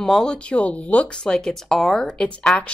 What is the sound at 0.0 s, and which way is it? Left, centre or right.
Speech, centre.